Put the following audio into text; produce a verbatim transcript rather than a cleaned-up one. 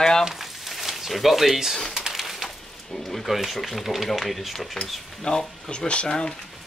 I am. So we've got these. We've got instructions, but we don't need instructions. No, because we're sound.